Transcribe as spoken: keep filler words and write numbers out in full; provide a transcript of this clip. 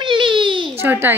इमली। छोटा।